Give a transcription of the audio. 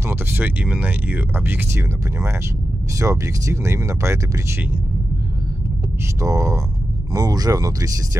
Это все именно и объективно, понимаешь? Все объективно именно по этой причине, что мы уже внутри системы.